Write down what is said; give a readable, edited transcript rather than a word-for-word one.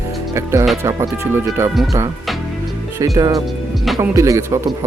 একটা চাপাতি ছিল যেটা মোটা, সেইটা মোটামুটি লেগেছে, অত ভালো।